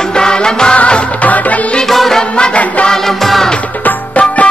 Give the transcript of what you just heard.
దండాలమ్మా, మా తల్లి గౌరమ్మ దండాలమ్మా.